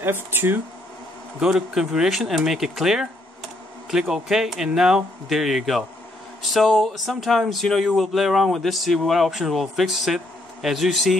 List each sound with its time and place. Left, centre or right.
0.0 s speech: right
1.4 s speech: centre
4.1 s speech: centre